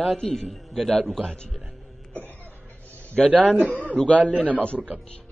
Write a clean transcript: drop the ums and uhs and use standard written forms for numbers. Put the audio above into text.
Fi gadaa dhugaatii jedhan. Gadaan dhugaallee nama afur qabdi.